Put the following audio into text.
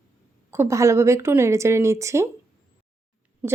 খুব ভালোভাবে একটু নেড়ে চেড়ে নিচ্ছি।